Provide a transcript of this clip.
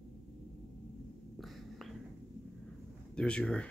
There's your